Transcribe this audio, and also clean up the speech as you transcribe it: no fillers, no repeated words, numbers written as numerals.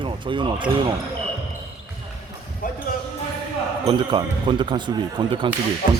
조윤호, 조윤호. 권득한, 권득한 수비, 권득한 수비.